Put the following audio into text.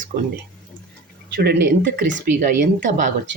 చూడండి ఎంత క్రిస్పీగా ఎంత బాగా వచ్చింది.